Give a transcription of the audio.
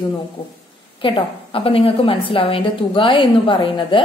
നോക്കൂ കേട്ടോ. അപ്പൊ നിങ്ങൾക്ക് മനസ്സിലാവും അതിന്റെ തുക എന്ന് പറയുന്നത്.